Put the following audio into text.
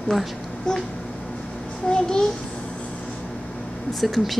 What? Ready? It's a computer.